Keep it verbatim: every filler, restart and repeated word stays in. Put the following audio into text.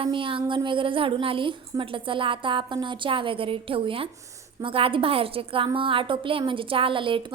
मी अंगण वगैरे झाडून आली, म्हटलं चला आता आपण चहा वगैरे ठेवूया. मग आधी बाहेरचे कामं आटोपले म्हणजे चहाला लेट.